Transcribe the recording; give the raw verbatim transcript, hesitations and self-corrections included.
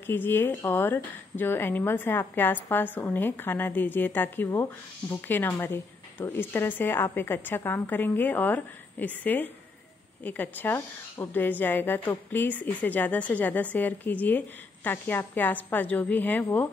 कीजिए और जो एनिमल्स हैं आपके आसपास उन्हें खाना दीजिए ताकि वो भूखे ना मरे। तो इस तरह से आप एक अच्छा काम करेंगे और इससे एक अच्छा उपदेश जाएगा। तो प्लीज़ इसे ज़्यादा से ज़्यादा शेयर कीजिए ताकि आपके आसपास जो भी हैं वो।